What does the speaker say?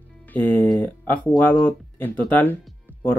Ha jugado en total por